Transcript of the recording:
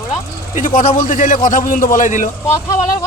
ওরা। এই যে কথা বলতে চাইলে কথা পর্যন্ত বলাই দিল। কথা বলার।